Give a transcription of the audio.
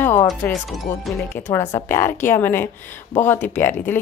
और फिर इसको गोद में लेके थोड़ा सा प्यार किया मैंने, बहुत ही प्यारी थी।